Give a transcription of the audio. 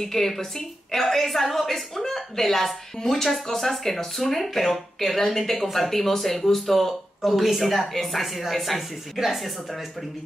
Que pues sí, es una de las muchas cosas que nos unen, pero que realmente compartimos el gusto. Complicidad, complicidad. Sí. Gracias otra vez por invitarme.